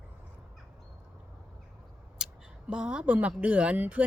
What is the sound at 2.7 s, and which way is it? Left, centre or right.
A woman's voice, centre.